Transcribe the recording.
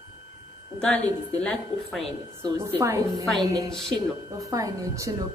Ga ladies, they like ofainɛ. So we say ofainɛ tse nɔ. Ofainɛ tse nɔ.